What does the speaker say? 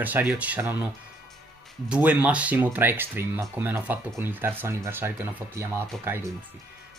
Anniversario ci saranno due, massimo tre Extreme, come hanno fatto con il terzo anniversario che hanno fatto Yamato, Kaido e Luffy.